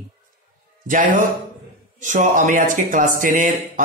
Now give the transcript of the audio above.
যাই হোক, সো আমি আজকে ক্লাস 10-এর।